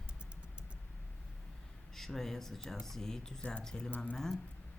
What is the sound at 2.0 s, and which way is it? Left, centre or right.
Speech, centre.